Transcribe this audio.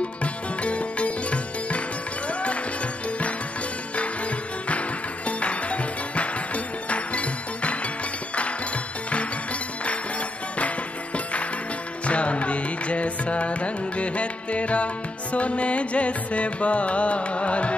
चांदी जैसा रंग है तेरा, सोने जैसे बाल।